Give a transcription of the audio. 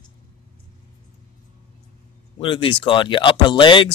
What are these called? Your upper legs?